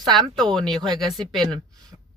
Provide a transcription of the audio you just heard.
สามตัวนี่ข่อยก็สิเป็น